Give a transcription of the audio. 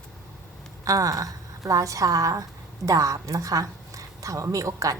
ราชาดาบนะคะ ถามว่ามีโอกาส